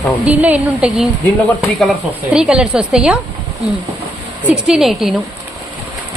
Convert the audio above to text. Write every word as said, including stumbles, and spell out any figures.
అవును. దీనిలో ఎన్ని ఉంటాయి? దీనిలో కూడా త్రీ కలర్స్ వస్తాయి. త్రీ కలర్స్ వస్తాయా? Sixteen eighteen.